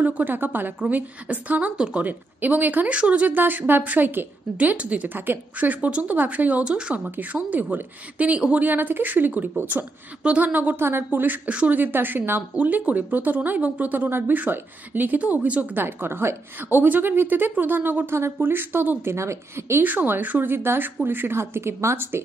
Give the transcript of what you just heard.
লক্ষ টাকা পালাক্রমে স্থানান্তর করেন এবং এখানে সুরজিৎ দাস ব্যবসায়ীকে ডেট দিতে থাকেন। শেষ পর্যন্ত ব্যবসায়ী অজয় শর্মাকে সন্দেহ হলে তিনি হরিয়ানা থেকে শিলিগুড়ি পৌঁছন। প্রধাননগর থানার পুলিশ সুরজিৎ দাসের নাম উল্লেখ করে প্রতারণা এবং প্রতারণার বিষয়ে লিখিত অভিযোগ দায়ের করা হয়। অভিযোগের ভিত্তিতে প্রধাননগর থানার পুলিশ তদন্তে নামে। এই সময় সুরজিৎ দাস পুলিশের হাত থেকে বাঁচতে